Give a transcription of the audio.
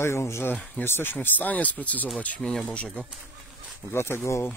Że nie jesteśmy w stanie sprecyzować imienia Bożego, dlatego